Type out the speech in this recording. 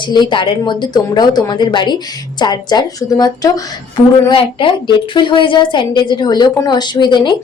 ছিল এই তারের মধ্যে। তোমরাও তোমাদের বাড়ি চার্জার শুধুমাত্র পুরনো একটা ডেট ফেল হয়ে যাওয়া স্যানিটাইজার হলেও কোনো অসুবিধা নেই।